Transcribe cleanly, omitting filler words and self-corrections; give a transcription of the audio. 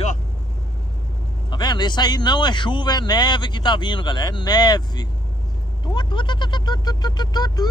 Ó. Tá vendo? Isso aí não é chuva, é neve que tá vindo, galera. É neve.